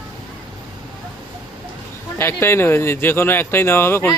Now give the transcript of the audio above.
একটাই নেবে, যে কোনো একটাই নেওয়া হবে। কোনটা?